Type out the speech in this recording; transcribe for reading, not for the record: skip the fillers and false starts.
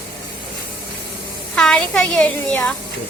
Harika görünüyor.